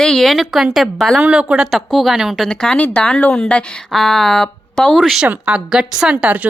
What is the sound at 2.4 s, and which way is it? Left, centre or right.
Speech, centre.